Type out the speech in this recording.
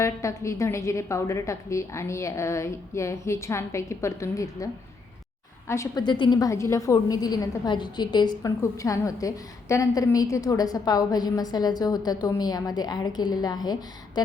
हळद टाकली, धणेजिरे पावडर टाकली आणि हे छानपैकी परतून घेतलं. अशा पद्धतीने भाजीला फोडणी दिली नंतर भाजीची टेस्ट पण खूप छान होते. त्यानंतर मी इथे थोडासा पावभाजी मसाला जो होता तो मी यामध्ये ॲड केलेला आहे.